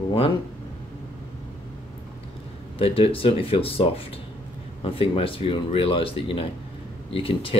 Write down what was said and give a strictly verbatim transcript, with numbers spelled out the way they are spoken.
One, they do certainly feel soft. I think most of you will realise that, you know, you can tell.